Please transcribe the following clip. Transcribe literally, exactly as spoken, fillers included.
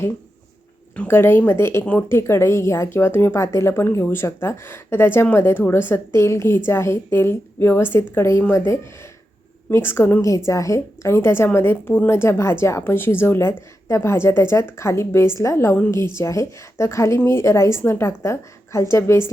कढईमध्ये एक मोठी कढई घ्या किंवा तुम्ही पातेलं पण घेऊ शकता. तर त्याच्यामध्ये थोडंसं तेल घ्यायचं आहे. तेल व्यवस्थित कढईमध्ये मिक्स करून घ्यायचं आहे आणि त्याच्यामध्ये पूर्ण ज्या भाज्या आपण शिजवल्यात त्या भाज्या त्याच्यात खाली बेसला लावून घ्यायच्या आहे. तर खाली मी राईस न टाकता खालच्या बेसला.